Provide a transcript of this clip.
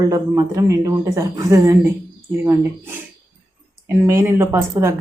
డబ్బు మాత్రం నిండు ఉంటే సరిపోతుందండి. ఇదిగోండి, మెయిన్ ఇందులో పసుపు.